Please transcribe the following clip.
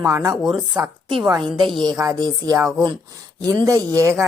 ஒரு சக்தி வாய்ந்த ஏகாதசியாகும். இந்த